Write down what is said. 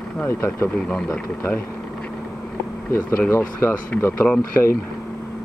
No i tak to wygląda tutaj. Jest drogowskaz do Trondheim.